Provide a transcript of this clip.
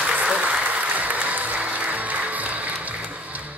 Stop.